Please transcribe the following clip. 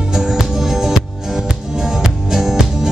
(no speech)